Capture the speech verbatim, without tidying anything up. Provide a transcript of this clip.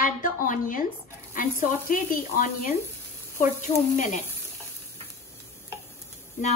Add the onions and saute the onions for two minutes. Now